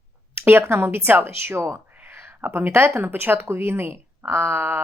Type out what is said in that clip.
Як нам обіцяли, що, пам'ятаєте, на початку війни.